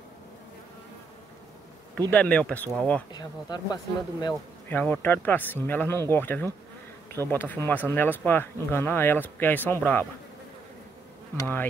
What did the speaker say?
Tudo é mel, pessoal, ó. Já voltaram pra cima do mel. Já voltaram pra cima, elas não gostam, viu? A pessoa bota fumaça nelas pra enganar elas, porque elas são brabas. Mas